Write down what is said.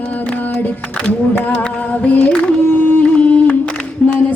നാട് കൂടാവേണം.